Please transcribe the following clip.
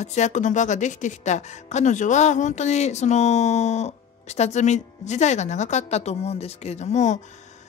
活躍の場ができてきた彼女は、本当にその下積み時代が長かったと思うんですけれども。